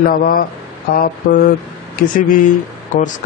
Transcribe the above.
अलावा आप किसी भी कोर्स।